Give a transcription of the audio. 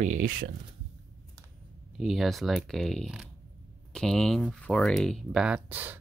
Creation. He has like a cane for a bat.